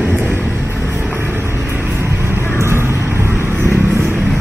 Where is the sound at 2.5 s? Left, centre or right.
Right.